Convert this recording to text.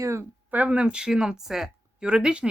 Певним чином це юридичний.